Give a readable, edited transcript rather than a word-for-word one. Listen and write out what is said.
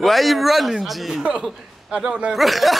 Why are you running, G? I don't know.